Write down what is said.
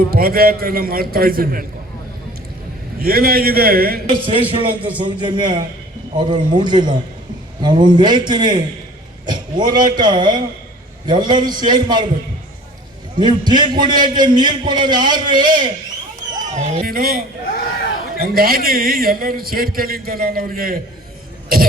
ಪಾದಯಾತ್ರೆನ ಮಾಡ್ತಾ ಇದ್ದೀವಿ. ಏನಾಗಿದೆ, ಸೇರಿಕೊಳ್ಳುವಂಥ ಸೌಜನ್ಯ ಅವರಲ್ಲಿ ಮೂಡಲಿಲ್ಲ. ನಾನು ಒಂದು ಹೇಳ್ತೀನಿ, ಹೋರಾಟ ಎಲ್ಲರೂ ಸೇರಿ ಮಾಡಬೇಕು. ನೀವು ಟೀ ಕುಡಿಯೋಕೆ ನೀರು ಕೊಡೋದು ಯಾರು ನೀನು? ಹಂಗಾಗಿ ಎಲ್ಲರೂ ಸೇರ್ಕೊಳ್ಳಿ ಅಂತ ನಾನು ಅವ್ರಿಗೆ.